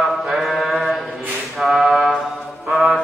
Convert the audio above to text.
Sabbehi